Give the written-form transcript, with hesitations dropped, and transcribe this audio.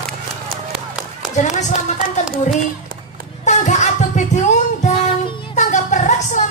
Jenengan selamatan kenduri. Tangga adoh diundang, tangga perek.